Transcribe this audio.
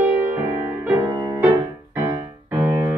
(no speech)